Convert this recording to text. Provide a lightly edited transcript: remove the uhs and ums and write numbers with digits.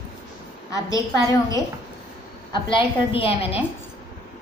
आप देख पा रहे होंगे अप्लाई कर दिया है मैंने।